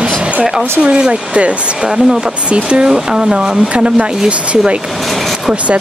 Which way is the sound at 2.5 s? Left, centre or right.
Right.